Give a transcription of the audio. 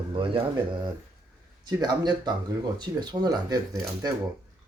뭐냐 하면은 집에 압력도 안 걸고 집에 손을 안 대도 돼요. 안 대고.